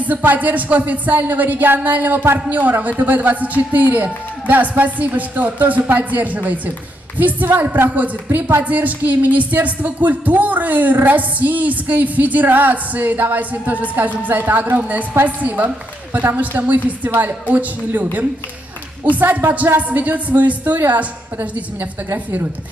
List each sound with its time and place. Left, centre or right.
0.0 s a man's voice: right